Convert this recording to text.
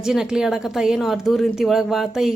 ಅಜ್ಜಿ ನಕಲಿ ಆಡಕತ್ತ, ಏನು ಅವ್ರ ದೂರ ನಿಂತಿ ಒಳಗೆ ಬಾ ಅಂತ.